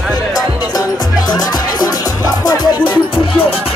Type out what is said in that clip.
M ap mande pou tout moun yo.